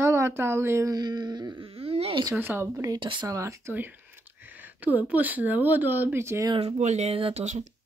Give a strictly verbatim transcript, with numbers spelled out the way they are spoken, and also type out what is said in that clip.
Salat, ali mm, nećemo samo pričati salat tu. Tu je posuda za vodu, ali bit će još bolje, zato smo.